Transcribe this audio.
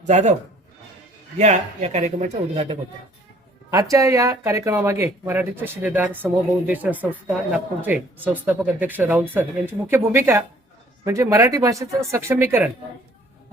जाधव या या कार्यक्रमाच्या उद्घाटक होत्या. आजच्या या कार्यक्रमामागे मराठीचे शिलेदार समूह बहुउद्देशीय संस्था नागपूरचे संस्थापक अध्यक्ष राहुल सर यांची मुख्य भूमिका म्हणजे मराठी भाषेचं सक्षमीकरण.